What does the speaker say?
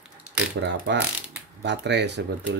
beberapa baterai sebetulnya.